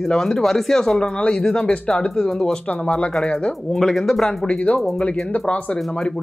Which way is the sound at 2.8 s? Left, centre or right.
Left.